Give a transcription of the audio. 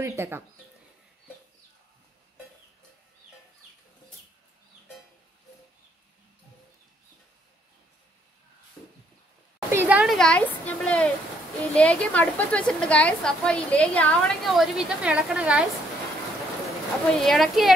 ഇട്ടേക്കാം. അപ്പൊ ഇതാണ് ഗായ്സ്, നമ്മള് ഈ ലേഖ്യം അടുപ്പത്ത് വെച്ചിട്ടുണ്ട് ഗായ്സ്. അപ്പൊ ഈ ലേഖ്യം ആവണമെങ്കിൽ ഒരുവിധം ഇളക്കണം ഗായ്സ്. അപ്പൊ ഇളക്കി.